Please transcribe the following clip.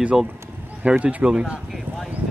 These old heritage buildings.